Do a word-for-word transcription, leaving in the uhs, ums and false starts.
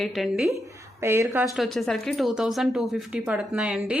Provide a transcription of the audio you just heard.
అండి. Pair cost వచ్చేసరికి two thousand two fifty పడుతున్నాయండి.